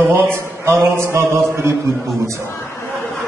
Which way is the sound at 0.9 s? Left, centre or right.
Right.